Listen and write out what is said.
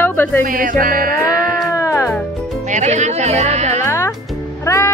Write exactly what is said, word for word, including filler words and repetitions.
Bahasa Inggrisnya merah. Merah Bahasa Inggrisnya merah adalah red.